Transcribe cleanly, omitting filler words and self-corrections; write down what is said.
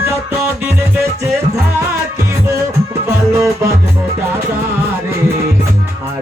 যতদিন বেঁচে থাকিব ভালোবাসবো দাদারে।